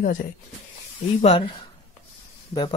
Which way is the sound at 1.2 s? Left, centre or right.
Left.